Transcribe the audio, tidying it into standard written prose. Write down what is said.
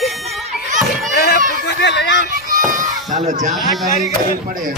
ચાલો, જ્યાં ફુગાની જરૂર પડે.